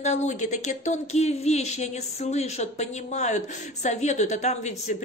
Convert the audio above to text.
Такие тонкие вещи они слышат, понимают, советуют, а там ведь.